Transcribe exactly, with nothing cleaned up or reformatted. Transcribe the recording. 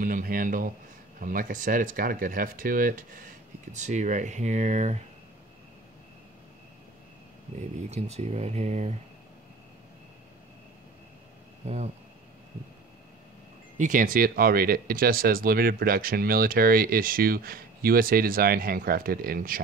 Aluminum handle. Um, like I said, it's got a good heft to it. You can see right here. Maybe you can see right here. Well, you can't see it. I'll read it. It just says limited production, military issue, U S A design, handcrafted in China.